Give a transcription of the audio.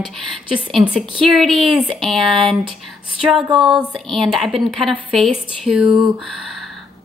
Just insecurities and struggles, and I've been kind of faced to